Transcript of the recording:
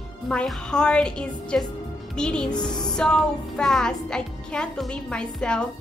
My heart is just beating so fast. I can't believe myself.